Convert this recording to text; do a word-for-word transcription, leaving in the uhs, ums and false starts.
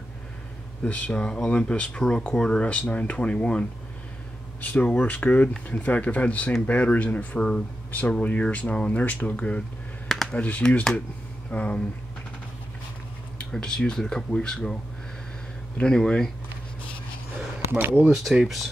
This uh, Olympus Pearlcorder S nine twenty-one still works good. In fact, I've had the same batteries in it for several years now, and they're still good. I just used it. Um, I just used it a couple weeks ago. But anyway, my oldest tapes.